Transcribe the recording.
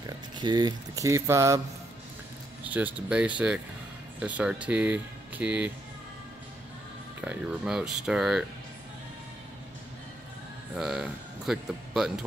Got the key. The key fob. It's just a basic SRT key. Got your remote start. Click the button.